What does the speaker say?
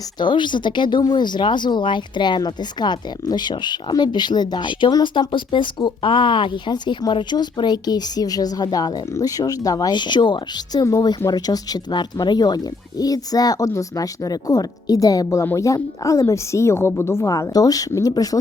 Тож, за таке, думаю, зразу лайк треба натискати. Ну що ж, а ми пішли далі. Що в нас там по списку? А, гігантський хмарочос, про який всі вже згадали. Ну що ж, давай. Що ж, це новий хмарочос в четвертому районі. І це однозначно рекорд. Ідея була моя, але ми всі його будували. Тож мені прийшлося.